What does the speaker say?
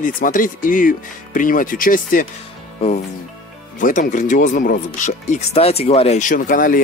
Смотреть и принимать участие в этом грандиозном розыгрыше. И, кстати говоря, еще на канале